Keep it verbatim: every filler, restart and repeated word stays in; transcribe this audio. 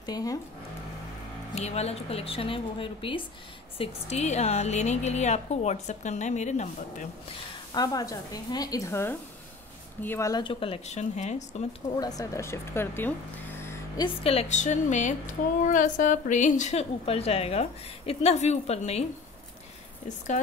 हैं। ये वाला जो कलेक्शन है वो है रुपीज़ सिक्सटी। लेने के लिए आपको व्हाट्सएप करना है मेरे नंबर पे। अब आ जाते हैं इधर, ये वाला जो कलेक्शन है इसको मैं थोड़ा सा इधर शिफ्ट करती हूँ। इस कलेक्शन में थोड़ा सा रेंज ऊपर जाएगा, इतना भी ऊपर नहीं। इसका।